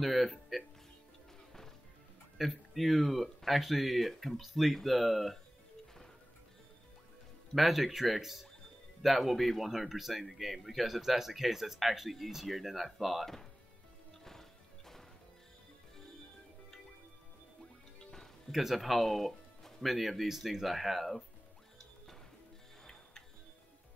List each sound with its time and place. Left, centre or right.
0.0 s speech: centre
2.3 s speech: centre
7.5 s speech: centre
18.5 s speech: centre